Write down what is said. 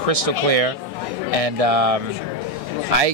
Crystal clear, and I